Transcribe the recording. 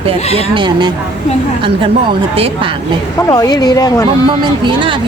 87แม่แม่ อันคันบ่ออกให้เตะปากแม่ มันออกอีหลีแรงวัน บ่แม่นผีหน้า